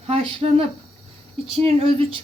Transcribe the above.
Haşlanıp içinin özü.